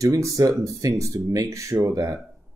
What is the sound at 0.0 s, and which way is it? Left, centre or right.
Speech, right.